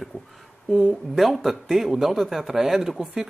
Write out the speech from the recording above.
O delta T, o delta tetraédrico, fica